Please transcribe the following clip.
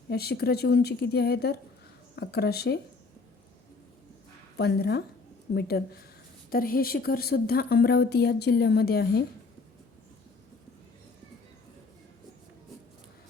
या शिखराची उंची किती आहे तर 1115 मीटर. तर हे शिखरसुद्धा अमरावती याच जिल्ह्यामध्ये आहे.